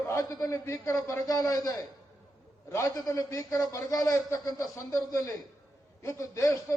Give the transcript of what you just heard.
ರಾಜ್ಯದಲ್ಲಿ ಭೀಕರ ಬರಗಾಲ ಇದೆ. ರಾಜ್ಯದಲ್ಲಿ ಭೀಕರ ಬರಗಾಲ ಇರ್ತಕ್ಕಂಥ ಸಂದರ್ಭದಲ್ಲಿ ಇವತ್ತು ದೇಶದಲ್ಲಿ.